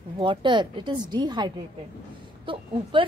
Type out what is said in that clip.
Water, it is dehydrated. तो ऊपर।